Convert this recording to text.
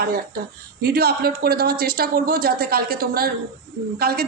8:30। Video upload করে দেওয়ার চেষ্টা করব, যাতে কালকে তোমরা কালকে।